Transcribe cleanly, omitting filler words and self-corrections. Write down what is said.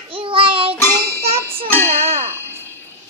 Eli, I think that's enough.